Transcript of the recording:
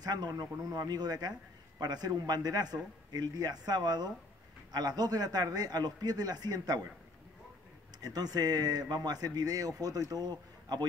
Organizándonos con unos amigos de acá para hacer un banderazo el día sábado a las 2 de la tarde a los pies de la CN Tower. Entonces vamos a hacer videos, fotos y todo.